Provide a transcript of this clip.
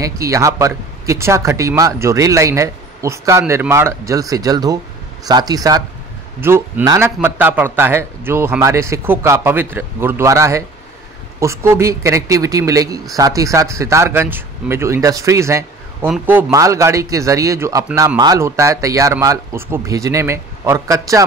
कि यहाँ पर किच्छा खटीमा जो रेल लाइन है उसका निर्माण जल्द से जल्द हो। साथ ही साथ जो नानक मत्ता पड़ता है, जो हमारे सिखों का पवित्र गुरुद्वारा है, उसको भी कनेक्टिविटी मिलेगी। साथ ही साथ सितारगंज में जो इंडस्ट्रीज़ हैं उनको मालगाड़ी के ज़रिए जो अपना माल होता है, तैयार माल, उसको भेजने में और कच्चा